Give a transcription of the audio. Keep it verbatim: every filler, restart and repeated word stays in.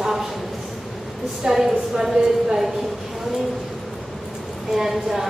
Options. The study was funded by King County, and um,